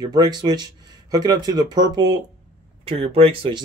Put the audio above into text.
Your brake switch, hook it up to the purple to your brake switch.